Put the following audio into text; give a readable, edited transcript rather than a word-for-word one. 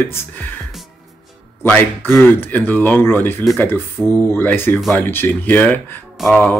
Like good in the long run if you look at the full, like say, value chain here.